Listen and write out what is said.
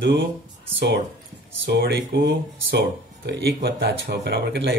દુ 16, 16 એકુ 16, તો 1 વત્તા 6 બરાબર કેટલા?